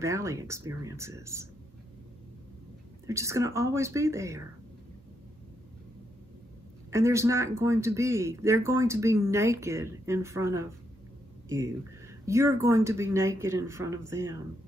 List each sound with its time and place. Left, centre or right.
0.0 s speech: centre
3.1 s speech: centre
6.9 s speech: centre